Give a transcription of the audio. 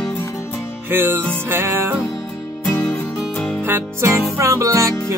His hair had turned from black.